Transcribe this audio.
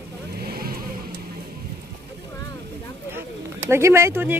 Nagi mai tuni.